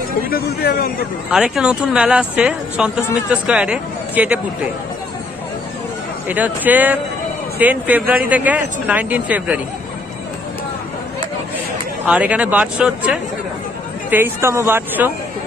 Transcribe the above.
ছবিটা তুলতে যাবে অন্তত। আরেকটা নতুন মেলা আসছে সন্তোষ মিত্র স্কোয়ারে, চেটেপুটে। এটা হচ্ছে 10 ফেব্রুয়ারি থেকে 19 ফেব্রুয়ারি। আর এখানে বার্ড শো হচ্ছে, 23তম বার্ড শো।